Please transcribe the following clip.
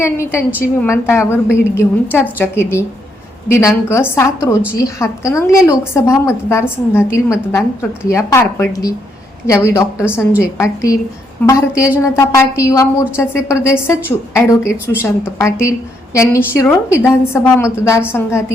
यांनी त्यांची विमानतळावर भेट घेऊन चर्चा केली. दिनांक 7 रोजी हातकणंगले लोकसभा मतदारसंघातील मतदान प्रक्रिया पार पडली. यावेळी डॉक्टर संजय पाटील, भारतीय जनता पार्टी युवा मोर्चाचे प्रदेश सचिव ॲडव्होकेट सुशांत पाटील यांनी शिरोळ विधानसभा मतदारसंघातील.